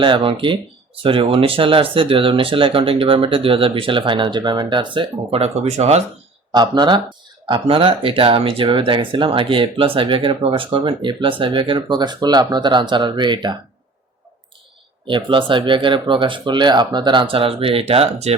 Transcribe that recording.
এবং কি, সরি, 19 সালে আসছে, 2019 সালে অ্যাকাউন্টিং ডিপার্টমেন্টে, 2020 সালে ফাইন্যান্স ডিপার্টমেন্টে আসছে। অঙ্কটা খুবই সহজ। আপনারা এটা আমি যেভাবে দেখাচ্ছিলাম, আগে এ প্লাস আইবি আকারে প্রকাশ করবেন। এ প্লাস আইবি আকারে প্রকাশ করলে আপনাদের আনসার আসবে এটা। এ প্লাস আইবি আকারে প্রকাশ করলে আপনাদের আনসার আসবে এটা যে।